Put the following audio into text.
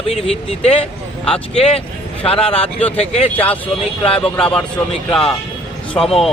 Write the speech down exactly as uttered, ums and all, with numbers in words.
দাবির ভিত্তিতে আজকে সারা রাজ্য থেকে চা শ্রমিকরা এবং রাবার শ্রমিকরা শ্রম।